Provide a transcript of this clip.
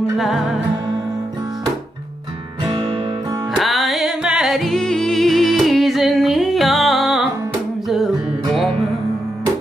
Lies. I am at ease in the arms of a woman.